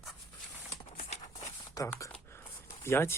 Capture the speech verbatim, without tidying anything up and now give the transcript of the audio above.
Так, п'ять.